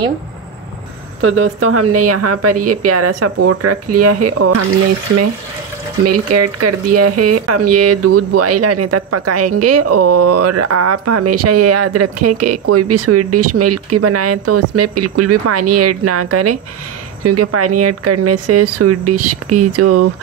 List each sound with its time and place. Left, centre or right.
1.2 s speech: right
6.0 s speech: right